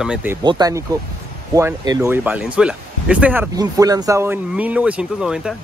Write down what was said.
Botánico Juan Eloy Valenzuela. Este jardín fue lanzado en 1990.